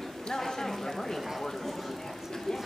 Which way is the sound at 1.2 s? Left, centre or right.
Centre.